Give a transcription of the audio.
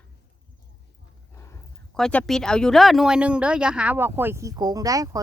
ข่อยจะปิดเอาอยู่เด้อหน่วยหนึ่งเด้ออย่าหาว่าข่อยขี้โกงได้ข่อย